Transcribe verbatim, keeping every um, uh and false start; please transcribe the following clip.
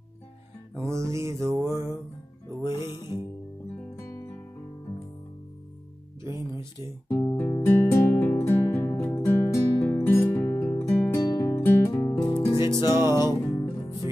And we'll leave the world the way dreamers do. 'Cause it's all for